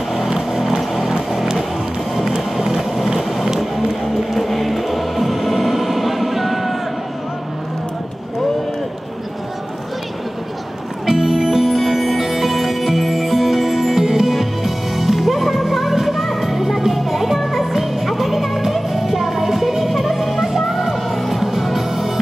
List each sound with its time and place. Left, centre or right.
0.1 s music: centre
2.1 s a sound: centre
3.4 s music: centre
11.1 s music: centre